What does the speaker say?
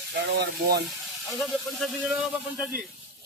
ત્રણ વાર બોન. 85.